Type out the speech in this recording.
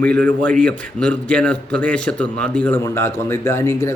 ഒരു വഴിയും നിർജ്ജന പ്രദേശത്ത് നദികളും ഉണ്ടാക്കുന്ന. ഇത് അനുഗ്രഹ.